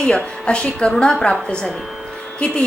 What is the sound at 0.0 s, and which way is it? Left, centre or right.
A woman's voice, centre.